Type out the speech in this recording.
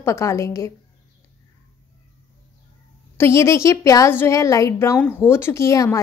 पका लेंगे। तो ये देखिए प्याज जो है लाइट ब्राउन हो चुकी है हमारी।